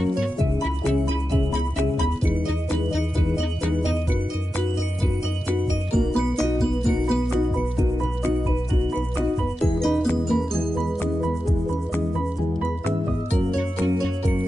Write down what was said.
(no speech)